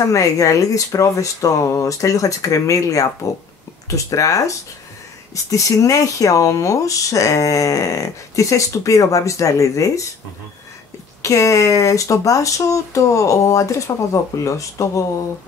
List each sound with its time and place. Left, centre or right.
0.0 s speech: left
11.2 s speech: left